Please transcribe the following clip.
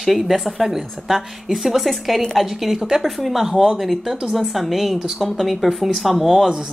Dessa fragrância, tá? E se vocês querem adquirir qualquer perfume Mahogany, tanto os lançamentos como também perfumes famosos.